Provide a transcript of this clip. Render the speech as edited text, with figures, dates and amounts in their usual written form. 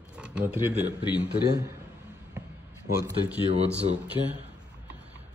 На 3D принтере вот такие вот зубки.